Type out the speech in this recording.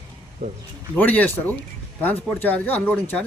Load చేస్తారు, transport charge, unloading charge.